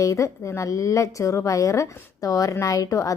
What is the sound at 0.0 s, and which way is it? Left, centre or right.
A woman's voice, left.